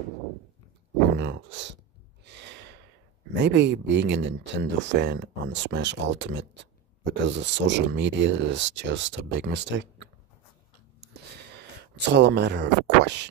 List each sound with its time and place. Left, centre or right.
1.1 s a sound: right
2.2 s gasp: right
3.4 s speech: right
12.1 s speech: right